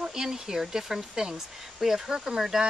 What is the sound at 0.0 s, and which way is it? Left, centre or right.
Speech, centre.